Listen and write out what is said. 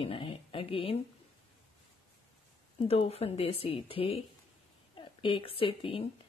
है। अगेन 2 फंदे सीधे, 1 से 3।